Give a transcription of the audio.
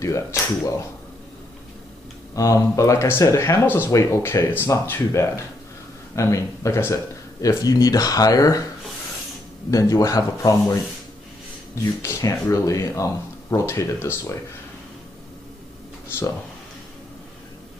Do that too well. But like I said, it handles its weight okay. It's not too bad. I mean, like I said, if you need higher, then you will have a problem where you can't really rotate it this way. So.